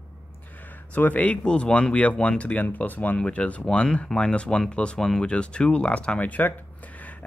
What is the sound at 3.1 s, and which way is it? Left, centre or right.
Speech, centre.